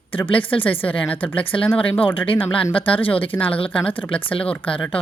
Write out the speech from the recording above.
XXL size വരെയാണ്. XXL എന്ന് പറയുമ്പോൾ ഓൾറെഡി നമ്മൾ 56 ചോദിക്കുന്ന ആളുകൾക്കാണ് XXL കൊടുക്കാറ് കേട്ടോ.